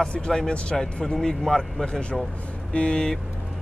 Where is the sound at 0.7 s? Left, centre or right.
Centre.